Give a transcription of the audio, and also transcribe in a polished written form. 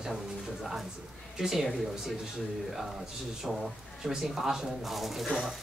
像009这个案子。之前有一个游戏，就是说什么事情发生，然后可以做。